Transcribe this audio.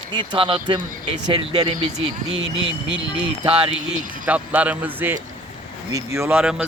Tanıtım eserlerimizi, dini, milli, tarihi kitaplarımızı, videolarımızı.